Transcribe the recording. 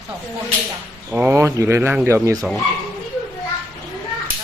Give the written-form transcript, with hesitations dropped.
สองคนเลยจ้ะ อ๋อ อยู่ในร่างเดียวมีสอง